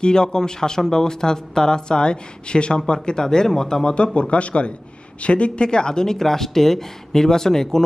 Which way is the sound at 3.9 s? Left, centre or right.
Left.